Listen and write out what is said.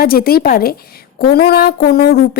যেতেই পারে কোনো না কোনো রূপে।